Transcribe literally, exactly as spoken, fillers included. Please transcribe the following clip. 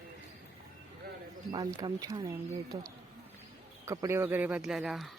बांधकाम छान आहे, म्हणजे इथं कपडे वगैरे बदलायला.